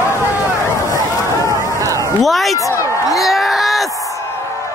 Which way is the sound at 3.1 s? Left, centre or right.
Centre.